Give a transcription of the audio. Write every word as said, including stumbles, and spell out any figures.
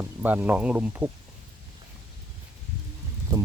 บ้านหนองลุมพุก